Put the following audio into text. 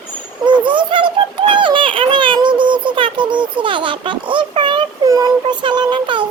নিজেই শাড়ি পরতে পারে না, আবার আমি দিয়েছি কাকে দিয়েছি রাজার পাট। এরপর মন পোষালো না, তাই।